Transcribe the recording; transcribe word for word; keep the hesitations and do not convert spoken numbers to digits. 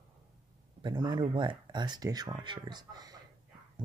But no matter what, us dishwashers,